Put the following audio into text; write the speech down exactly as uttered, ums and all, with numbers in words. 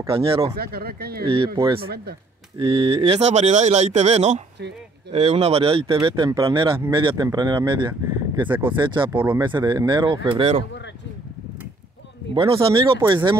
Cañero. Y pues, y, y esa variedad es la I T B, ¿no? Sí. Es una variedad I T B tempranera, media tempranera, media, que se cosecha por los meses de enero, febrero. Buenos amigos, pues hemos